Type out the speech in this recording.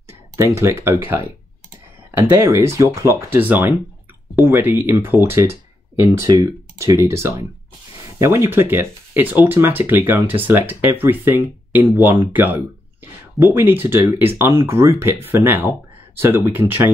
Then click OK. And there is your clock design already imported into 2D Design. Now when you click it, it's automatically going to select everything in one go. What we need to do is ungroup it for now so that we can change.